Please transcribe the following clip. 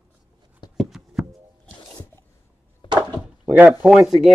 We got points again.